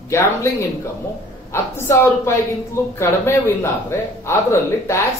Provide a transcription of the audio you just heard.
Gambling income 10,000 ರೂಪಾಯಿಗಿಂತಲೂ ಕಡಿಮೆ win ಆದ್ರೆ ಅದರಲ್ಲಿ ಟ್ಯಾಕ್ಸ್.